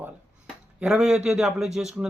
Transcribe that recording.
20వ తేదీ అప్లై చేసుకున్న.